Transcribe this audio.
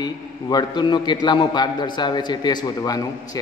વર્તુળનો કેટલામો ભાગ દર્શાવે છે તે શોધવાનું છે.